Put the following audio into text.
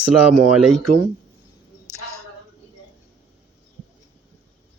আসসালামু আলাইকুম।